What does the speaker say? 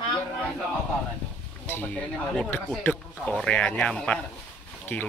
Diudek-udek ureanya 4 kilo.